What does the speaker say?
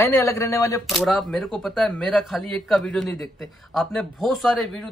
अलग रहने वाले। और आप मेरे को पता है मेरा खाली एक का वीडियो नहीं देखते, आपने बहुत सारे वीडियो।